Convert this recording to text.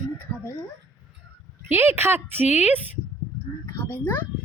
খাবে না? কি খাচ্ছিস? তুমি খাবে না?